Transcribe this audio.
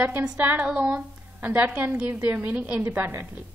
That can stand alone and that can give their meaning independently.